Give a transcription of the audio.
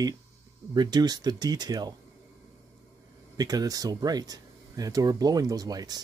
Reduce the detail because it's so bright and it's overblowing those whites.